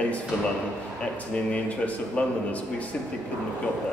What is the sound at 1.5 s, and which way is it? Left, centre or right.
A man's voice, left.